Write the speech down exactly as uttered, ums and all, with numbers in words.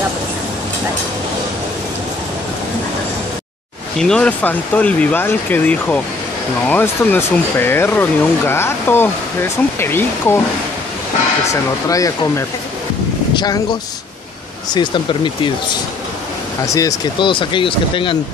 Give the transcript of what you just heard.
La presa. Bye. Y no le faltó el vival que dijo: no, esto no es un perro ni un gato, es un perico que se lo trae a comer. Changos sí están permitidos. Así es que todos aquellos que tengan